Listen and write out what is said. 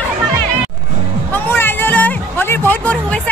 সমূহ ৰাইজলৈ হোলীৰ বহুত বহুত শুভেচ্ছা।